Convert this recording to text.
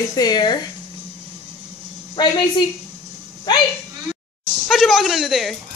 There. Right, Macy? Right? How'd your ball get under there?